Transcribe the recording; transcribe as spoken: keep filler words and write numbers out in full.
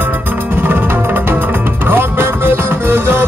Ọmọ emeli.